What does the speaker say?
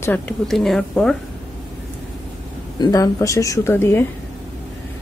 চারটি পুঁতি নেওয়ার পর ডান পাশের সুতা দিয়ে।